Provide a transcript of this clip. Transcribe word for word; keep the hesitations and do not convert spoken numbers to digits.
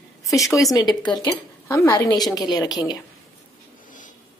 Fish को इसमें dip करके हम मैरिनेशन के लिए रखेंगे।